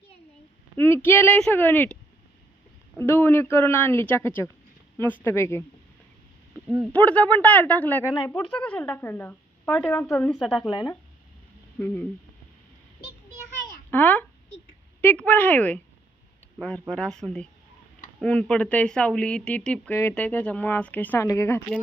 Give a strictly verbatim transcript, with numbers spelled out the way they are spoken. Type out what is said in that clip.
नि- केलंय सगळं नीट, धुवून करून आणली चकाचक मस्तपैकी. पुढचा पण टायर टाकलाय का नाही? पुढचा कशाला टाकलाय ना? पाठीमागचा नुसता टाकलाय ना. हम्म. हा, टिक पण आहे वय. बर बर, असून दे. ऊन पडतंय, सावली ती टिपकं येतंय, त्याच्यामुळे आज काही सांडगे घातले.